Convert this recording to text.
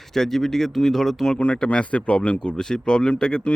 chat জিপিটিকে তুমি ধরো তোমার কোনো একটা ম্যাথসের প্রবলেম করবে, সেই প্রবলেমটাকে তুমি